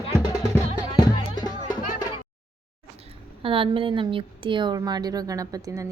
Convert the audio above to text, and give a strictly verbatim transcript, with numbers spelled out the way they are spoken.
ಅದಾದಮೇಲೆ ನಮ್ಮ ಯುಕ್ತಿ ಅವ್ರು ಮಾಡಿರೋ ಗಣಪತಿನ.